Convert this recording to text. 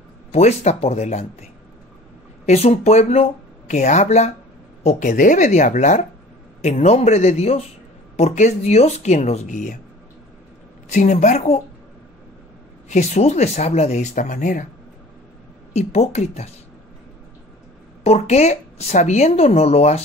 puesta por delante. Es un pueblo que habla o que debe de hablar en nombre de Dios, porque es Dios quien los guía. Sin embargo, Jesús les habla de esta manera. Hipócritas. ¿Por qué sabiendo no lo hacen?